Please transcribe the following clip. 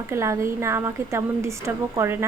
লাগেই না, আমাকে তেমন ডিস্টার্বও করে না।